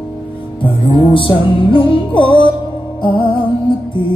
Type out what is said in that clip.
Parusang lungkot ang.